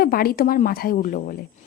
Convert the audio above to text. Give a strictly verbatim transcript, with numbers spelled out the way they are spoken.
বাড়ি তোমার মাথায় উঠলো বলে।